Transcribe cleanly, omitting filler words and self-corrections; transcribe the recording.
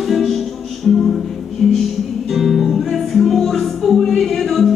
Deszczu sznur, jeśli umrę z chmur, spłynie do.